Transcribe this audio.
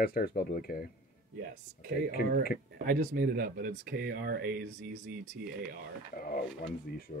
Krazztar spelled with a K? Yes. Okay. K-R. I just made it up, but it's Krazztar. Oh, one Z short.